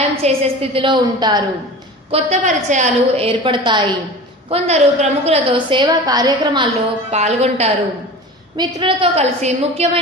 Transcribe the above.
చేసే స్థితిలో ఉంటారు. కొత్త పరిచయాలు ఏర్పడతాయి. కొందరు ప్రముఖులతో సేవా కార్యక్రమాల్లో పాల్గొంటారు. మిత్రులతో కలిసి ముఖ్యమైన